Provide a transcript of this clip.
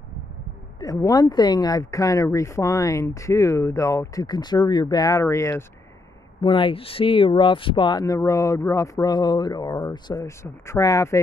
One thing I've kind of refined too, though, to conserve your battery is when I see a rough spot in the road, rough road, or some traffic.